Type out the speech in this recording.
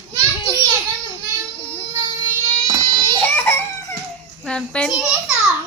น่าเกลียดอะเหมือนแมงมุมเลยอะ มันเป็น ชิ้นที่สอง